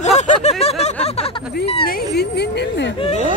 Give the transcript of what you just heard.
Bir ne? Win win win mi?